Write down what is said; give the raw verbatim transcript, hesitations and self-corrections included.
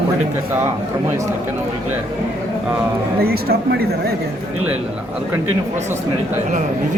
ಕೊಡಲಿಕ್ಕೆ ಸಹ ಕ್ರಮ ವಹಿಸಲಿಕ್ಕೆ ನಾವು ಈಗಲೇ. ಈಗ ಸ್ಟಾಪ್ ಮಾಡಿದಾರಾ ಹೇಗೆ? ಇಲ್ಲ ಇಲ್ಲ ಇಲ್ಲ, ಅದು ಕಂಟಿನ್ಯೂ ಪ್ರೋಸೆಸ್ ನಡೀತಾ ಇದೆ.